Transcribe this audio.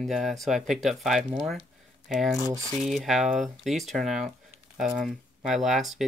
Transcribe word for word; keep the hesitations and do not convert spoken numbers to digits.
And uh, so I picked up five more, and we'll see how these turn out. Um, my last video.